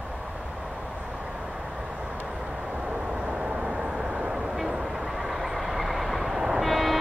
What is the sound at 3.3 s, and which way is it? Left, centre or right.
Vehicle, right.